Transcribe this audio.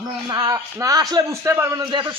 আপনারা না না আসলে বুঝতে পারবেন না যে এত।